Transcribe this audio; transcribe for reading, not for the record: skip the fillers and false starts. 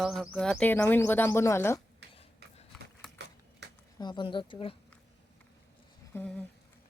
ते नवीन गोदाम बनवू आलं. आपण जाऊ तिकडं.